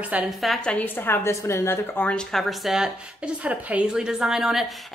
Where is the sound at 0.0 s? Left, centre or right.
Centre.